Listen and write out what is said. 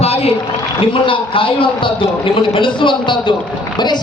ಆಗಿ ನಿಮ್ಮನ್ನ ಕಾಯುವಂಥದ್ದು, ನಿಮ್ಮನ್ನು ಬೆಳೆಸುವಂಥದ್ದು ಬರೀ.